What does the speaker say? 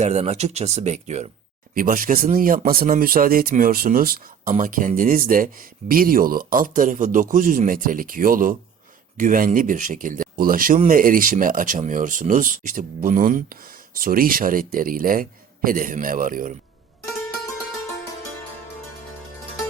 Sizlerden açıkçası bekliyorum. Bir başkasının yapmasına müsaade etmiyorsunuz ama kendiniz de bir yolu, alt tarafı 900 metrelik yolu güvenli bir şekilde ulaşım ve erişime açamıyorsunuz. İşte bunun soru işaretleriyle hedefime varıyorum.